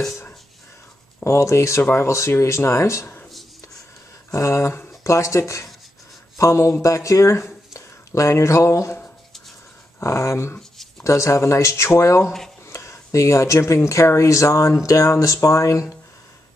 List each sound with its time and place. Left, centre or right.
1.2 s speech: left
4.3 s a sound: left
4.6 s speech: left
10.0 s speech: left